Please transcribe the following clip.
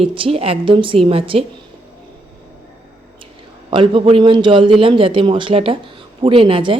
নিচ্ছি একদম সিম আছে। অল্প পরিমাণ জল দিলাম যাতে মশলাটা পুড়ে না যায়।